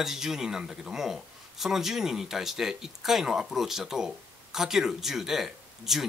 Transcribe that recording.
じ10人なんだけども、その10人に対して1回のアプローチだとかける10で10人。